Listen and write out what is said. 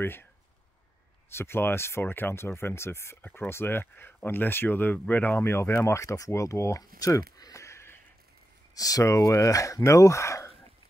Supplies for a counteroffensive across there, unless you're the Red Army of Wehrmacht of World War II. So no.